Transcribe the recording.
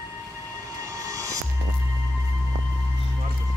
(no speech)